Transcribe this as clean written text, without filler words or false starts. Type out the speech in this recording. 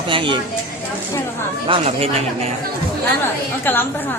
ยังอีก ใช่เหรอค่ะ ล่ำเราไปเฮ็ดหยังอีกแน่ ลำอ่ะเอากะลำไปค่ะ